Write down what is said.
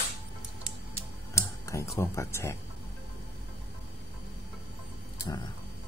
ไขควงปากแฉก